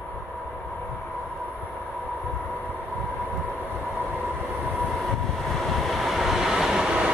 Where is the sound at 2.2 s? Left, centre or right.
Left.